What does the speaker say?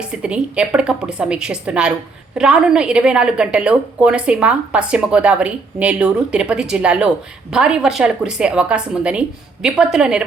పరిస్థితిని ఎప్పటికప్పుడు సమీక్షిస్తున్నారు. రానున్న 24 గంటల్లో కోనసీమ, పశ్చిమ గోదావరి, నెల్లూరు, తిరుపతి జిల్లాల్లో భారీ వర్షాలు కురిసే అవకాశం ఉందని విపత్తుల నిర్వహణ.